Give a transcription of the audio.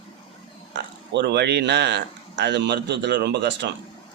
ஒரு வழின்னா அது மருத்துவத்தில் ரொம்ப கஷ்டம்.